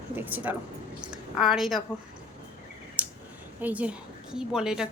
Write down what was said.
দেখছি দাঁড়ো। আর এই দেখো, এই যে কি বলে এটা।